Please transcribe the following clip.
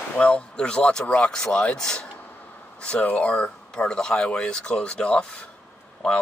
Well, there's lots of rock slides, so our part of the highway is closed off while